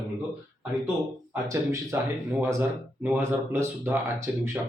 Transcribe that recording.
मिळतो आणि तो आजच्या दिवशीचा आहे 9000, 9000 प्लस सुद्धा आजच्या दिवशी.